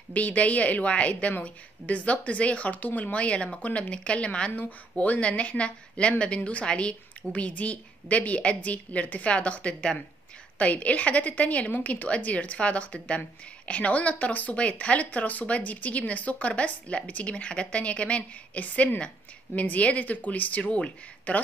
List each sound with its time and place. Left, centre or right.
0.1 s speech: left